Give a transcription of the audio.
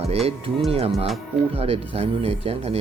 တယ်ဒူးနေရာမှာပိုးထားတဲ့ဒီဇိုင်းမျိုးနဲ့ကြမ်းခံတဲ့။